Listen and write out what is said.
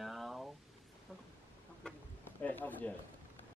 哎，他不见了。